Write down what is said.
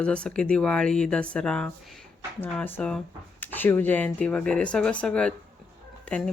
जसं की दिवाळी, दसरा, असं शिवजयंती वगैरे सगळं सगळं त्यांनी.